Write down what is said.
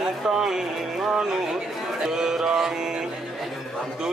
තං අනුත්තරං.